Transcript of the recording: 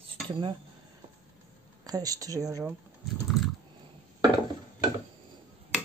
Sütümü karıştırıyorum.